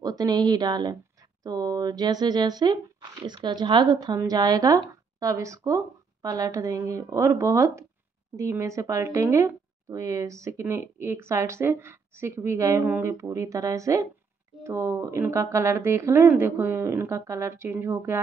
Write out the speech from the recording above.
उतने ही डालें। तो जैसे जैसे इसका झाग थम जाएगा तब इसको पलट देंगे और बहुत धीमे से पलटेंगे। तो ये सिकने एक साइड से सिक भी गए होंगे पूरी तरह से। तो इनका कलर देख लें, देखो इनका कलर चेंज हो गया।